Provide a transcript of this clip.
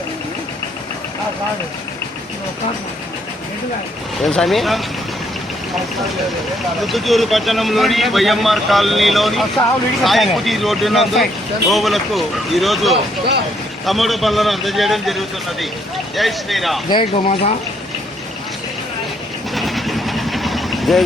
ఏం స్వామి? ప్రొద్దుటూరు పట్టణంలోని వైఎంఆర్ కాలనీలోని సాయికుటి రోడ్డు నందు గోవులకు ఈరోజు టమోటా పండ్లను అందజేయడం జరుగుతున్నది. జై శ్రీరామ్. జై గోమాత. జై.